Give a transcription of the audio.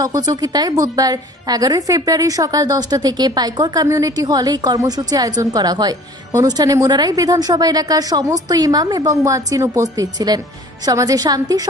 সহযোগিতায় বুধবার 11 ফেব্রুয়ারি সকাল 10টা থেকে পাইকর কমিউনিটি হলে এই কর্মসূচি আয়োজন করা হয়। অনুষ্ঠানে মুরারাই বিধানসভা এলাকার সমস্ত ইমাম এবং মুয়াজ্জিন উপস্থিত ছিলেন। সমাজে শান্তি।